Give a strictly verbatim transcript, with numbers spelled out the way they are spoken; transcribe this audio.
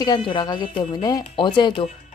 시간 돌아가기 때문에 어제도.